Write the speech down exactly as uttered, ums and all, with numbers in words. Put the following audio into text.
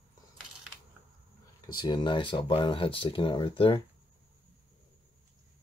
You can see a nice albino head sticking out right there.